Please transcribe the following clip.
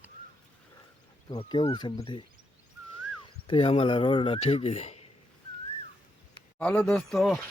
તો કેવું છે બધી? તો એ અમારા રોરડા ઠીક. હાલો દોસ્તો.